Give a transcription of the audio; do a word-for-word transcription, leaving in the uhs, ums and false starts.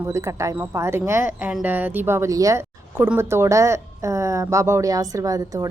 போது கட்டாயமாக பாருங்கள். அண்டு தீபாவளியை குடும்பத்தோட, பாபாவுடைய ஆசீர்வாதத்தோட.